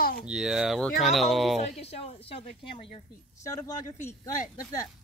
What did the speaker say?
Here, Yeah, we're kind of all. So you can show the camera your feet. Show the vlog your feet. Go ahead, lift up.